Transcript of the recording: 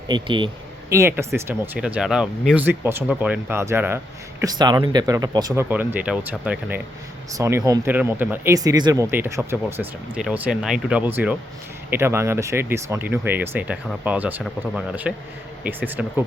এই একটা সিস্টেম হচ্ছে এটা যারা মিউজিক পছন্দ করেন বা যারা একটু সারাউন্ডিং টাইপের একটা পছন্দ করেন, যেটা হচ্ছে আপনার এখানে সনি হোম থিয়েটারের মধ্যে, মানে এই সিরিজের মধ্যে এটা সবচেয়ে বড় সিস্টেম, যেটা হচ্ছে 9200। এটা বাংলাদেশে ডিসকন্টিনিউ হয়ে গেছে, এটা এখন আর পাওয়া যাচ্ছে না কোথাও বাংলাদেশে। এই সিস্টেমটা খুব।